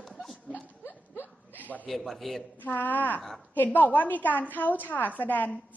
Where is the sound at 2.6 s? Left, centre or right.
Left.